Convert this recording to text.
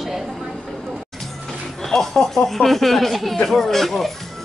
Oh, that's adorable.